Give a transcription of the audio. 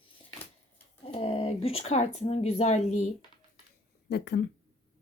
Güç kartının güzelliği. Bakın.